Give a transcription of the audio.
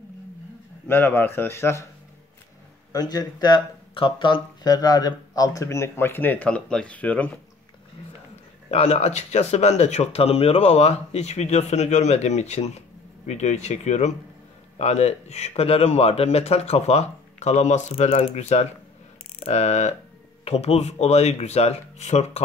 Merhaba arkadaşlar. Öncelikle Kaptan Ferrari 6000'lik makineyi tanıtmak istiyorum. Yani açıkçası ben de çok tanımıyorum ama hiç videosunu görmediğim için videoyu çekiyorum. Yani şüphelerim vardı. Metal kafa, kalaması falan güzel. Topuz olayı güzel. Sörf.